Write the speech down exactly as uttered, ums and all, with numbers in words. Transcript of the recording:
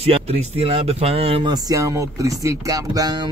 Siamo tristi la Befana, siamo tristi il Capodanno.